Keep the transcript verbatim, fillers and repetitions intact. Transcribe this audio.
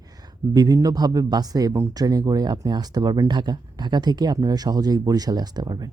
বিভিন্নভাবে বাসে এবং ট্রেনে করে আপনি আসতে পারবেন ঢাকা। ঢাকা থেকে আপনারা সহজেই বরিশালে আসতে পারবেন।